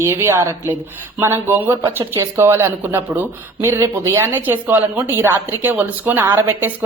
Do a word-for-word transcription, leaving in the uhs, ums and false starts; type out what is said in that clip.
ఏవి ఆరట్లేదు. మనం గోంగూర పచ్చడి చేసుకోవాలి అనుకున్నప్పుడు మీరు రేపు ఉదయాన్నే చేసుకోవాలనుకుంటే ఈ రాత్రికే ఒలుసుకొని ఆరబెట్టేసుకొని.